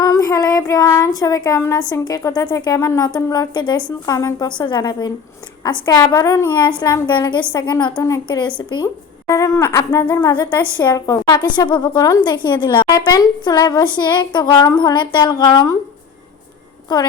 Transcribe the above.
Hello everyone, সবাই কেমন আছেন? কে কোথা থেকে আমার নতুন ব্লগটি দেখছেন কমেন্ট বক্সে জানাবেন। আজকে আবারও নিয়ে আসলাম গ্যালারিজ থেকে নতুন একটি রেসিপি, আপনাদের মাঝে তাই শেয়ার করব। বাকি সব উপকরণ দেখিয়ে দিলাম। প্যান চুলায় বসিয়ে একটু গরম হলে তেল গরম করে।